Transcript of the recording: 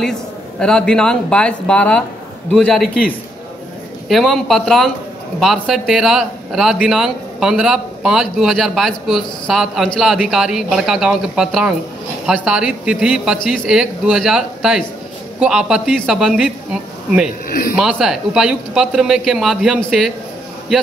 र दिनांक 22/12/2021 एवं पत्रांक 6213 र दिनांक 15/5/2022 को साथ अंचलाधिकारी बड़कागांव के पत्रांक हस्ताक्षरित तिथि 25/1/2023 को आपत्ति संबंधित में महाशय उपायुक्त पत्र में के माध्यम से यह।